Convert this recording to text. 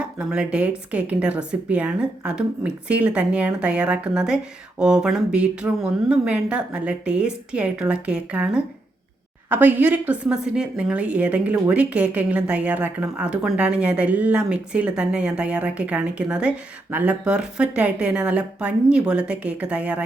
നമ്മൾ ഡേറ്റ്സ് കേക്കിന്റെ റെസിപ്പിയാണ്. അതും മിക്സിയിൽ തന്നെയാണ് തയ്യാറാക്കുന്നത്. ഓവണും ബീറ്ററും ഒന്നും വേണ്ട, നല്ല ടേസ്റ്റി ആയിട്ടുള്ള കേക്കാണ്. അപ്പോൾ ഈ ഒരു ക്രിസ്മസിന് നിങ്ങൾ ഏതെങ്കിലും ഒരു കേക്കെങ്കിലും തയ്യാറാക്കണം. അതുകൊണ്ടാണ് ഞാൻ ഇതെല്ലാം മിക്സിയിൽ തന്നെ ഞാൻ തയ്യാറാക്കി കാണിക്കുന്നത്. നല്ല പെർഫെക്റ്റ് ആയിട്ട് തന്നെ നല്ല പഞ്ഞി പോലത്തെ കേക്ക് തയ്യാറാക്കി.